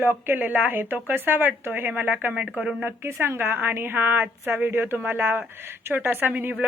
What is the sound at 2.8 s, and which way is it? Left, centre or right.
A woman's voice, right.